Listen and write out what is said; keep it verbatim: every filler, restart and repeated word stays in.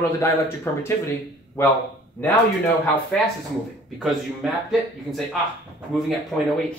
Know the dielectric permittivity. Well, now you know how fast it's moving because you mapped it. You can say, ah, moving at zero point zero eight.